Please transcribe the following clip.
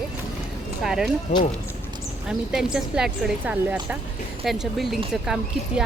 कारण आम्ही त्यांच्याच फ्लॅटकडे चाललो आहे आता. त्यांच्या बिल्डिंगचं काम किती.